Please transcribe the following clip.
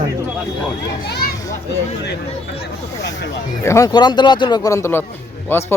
এখন কোরআন তেলাওয়াত চলবে, কোরআন তেলাওয়াত ওয়াজ।